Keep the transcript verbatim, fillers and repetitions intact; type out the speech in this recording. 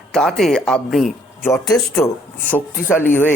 তাতে আপনি যথেষ্ট শক্তিশালী হয়ে।